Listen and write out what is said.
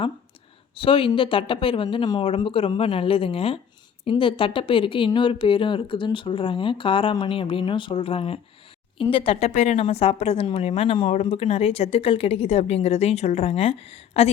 So இந்த தட்டைப்பயிர் வந்து நம்ம உடம்புக்கு ரொம்ப நல்லதுங்க. இந்த தட்டைப்பயிருக்கு இன்னொரு பேரும் இருக்குதுன்னு சொல்கிறாங்க, காராமணி அப்படின்னு சொல்கிறாங்க. இந்த தட்டைப்பயிரை நம்ம சாப்பிட்றதன் மூலிமா நம்ம உடம்புக்கு நிறைய சத்துக்கள் கிடைக்குது அப்படிங்கிறதையும் சொல்கிறாங்க. அது.